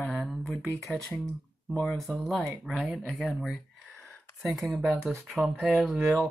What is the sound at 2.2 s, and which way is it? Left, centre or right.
Speech, centre.